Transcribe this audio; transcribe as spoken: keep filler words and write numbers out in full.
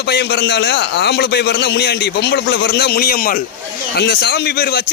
பையன் பிறந்தாலும் ஆம்பளை பையன் பிறந்தா முனியாண்டி, பொம்பளை பிள்ளை பிறந்தா முனியம்மாள். அந்த சாமி பேர் வச்சு.